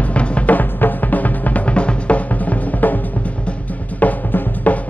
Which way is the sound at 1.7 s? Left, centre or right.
Left.